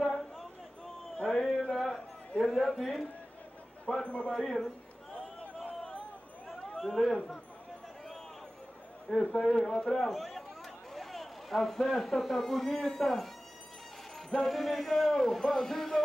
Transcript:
Ainda ele é de Fátima Bahia, né? Beleza. Isso aí, um abraço. A festa tá bonita. Zé de Miguel fazendo.